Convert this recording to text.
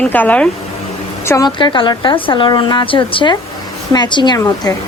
Colour, চমৎকার কালারটা। সালোয়ার ওড়না আছে হচ্ছে ম্যাচিং এর মধ্যে।